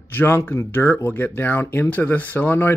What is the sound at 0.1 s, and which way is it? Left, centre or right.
Speech, left.